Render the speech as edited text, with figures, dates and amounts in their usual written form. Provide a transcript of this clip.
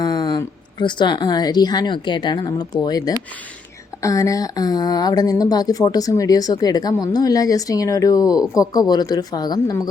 റിഹാനും ഒക്കെ ആയിട്ടാണ് നമ്മൾ പോയത്. അങ്ങനെ അവിടെ നിന്നും ബാക്കി ഫോട്ടോസും വീഡിയോസും ഒക്കെ എടുക്കാം. ഒന്നുമില്ല, ജസ്റ്റ് ഇങ്ങനെ ഒരു കൊക്ക പോലത്തെ ഒരു ഭാഗം നമുക്ക്.